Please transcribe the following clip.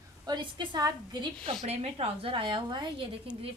और इसके साथ ग्रिप कपड़े में ट्राउज़र आया हुआ है। ये देखें ग्रिप।